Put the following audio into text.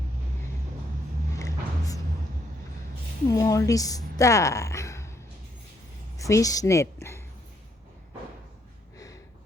โมลิสตา ฟิชเน็ต